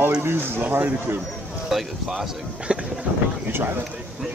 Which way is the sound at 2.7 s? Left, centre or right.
Centre.